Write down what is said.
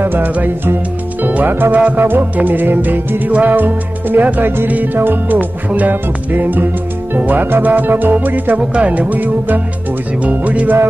Abayizi obwakabaka bwo emirembe girirwawo, emyaka giriyitawo gwo okufuna ku ddembe. Obwakabaka bwo bulitabuka ne buyuuga, obuzibu buliba.